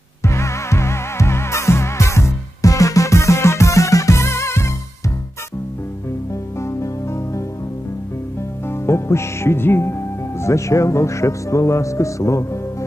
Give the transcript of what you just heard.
О, пощади, зачем волшебство ласк и слов?